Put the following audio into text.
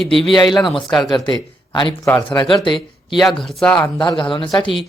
देवी आईला नमस्कार करते आणि प्रार्थना करते की या घरचा अंधार घालवण्यासाठी.